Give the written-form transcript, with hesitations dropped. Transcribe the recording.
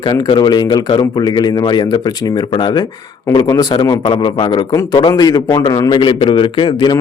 கண் கருவளையங்கள், கரும்புள்ளிகள் இந்த மாதிரி எந்த பிரச்சனையும் ஏற்படாது. உங்களுக்கு வந்து சருமம் பளபளப்பாக இருக்கும். தொடர்ந்து இது போன்ற நன்மைகளை பெறுவதற்கு தினமும்.